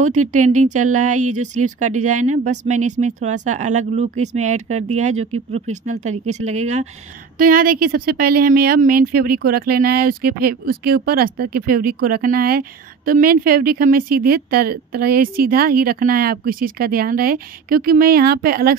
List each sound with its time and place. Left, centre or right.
0.0 s speech: right